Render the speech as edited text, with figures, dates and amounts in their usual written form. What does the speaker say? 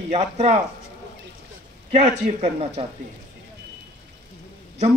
यात्रा क्या अचीव करना चाहती है? जम्मू।